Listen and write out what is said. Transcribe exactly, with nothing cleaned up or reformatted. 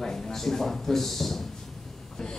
Supados.